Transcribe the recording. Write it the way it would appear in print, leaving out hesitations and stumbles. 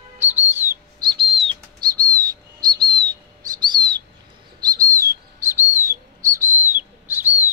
(no speech)